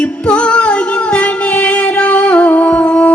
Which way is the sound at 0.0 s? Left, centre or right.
Left.